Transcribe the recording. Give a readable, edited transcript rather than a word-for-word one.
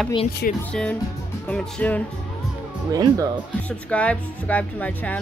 Championship soon. Coming soon. Win though. Subscribe to my channel.